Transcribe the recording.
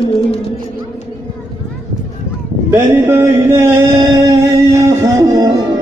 Beni böyle yakan.